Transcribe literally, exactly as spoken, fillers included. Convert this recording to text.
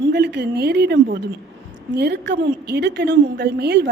உங்களுக்கு நேரிடும் போதும் நெருக்கமும் இடுக்கணும் உங்கள் மேல்.